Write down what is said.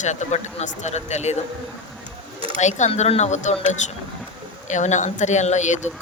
చేతబట్టుకుని వస్తారో తెలీదు. పైకి అందరూ నవ్వుతూ ఉండొచ్చు, ఎవరి ఆంతర్యంలో ఏ దుఃఖం.